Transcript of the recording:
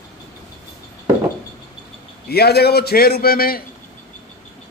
ये आ जाएगा वो 6 रुपए में।